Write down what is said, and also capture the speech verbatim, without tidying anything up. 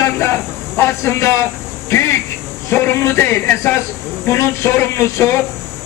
Da aslında TÜİK sorumlu değil. Esas bunun sorumlusu.